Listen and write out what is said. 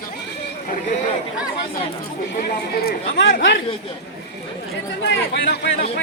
Amar. पहिला पहिला.